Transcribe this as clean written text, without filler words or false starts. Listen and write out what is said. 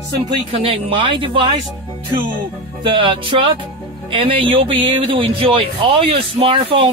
Simply connect my device to the truck, and then you'll be able to enjoy all your smartphone.